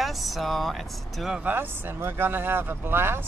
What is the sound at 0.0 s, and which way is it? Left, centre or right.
Speech, centre.